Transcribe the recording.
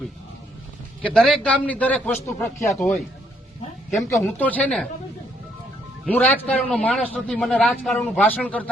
કે દરેક ગામની દરેક વસ્તુ પ્રખ્યાત હોય. કેમ કે હું તો છે ને, હું રાજકારણનો માણસ નથી, મને રાજકારણનું ભાષણ કરતા.